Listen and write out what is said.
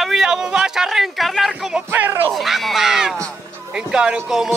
Vida vos vas a reencarnar como perro. Sí, encaro como.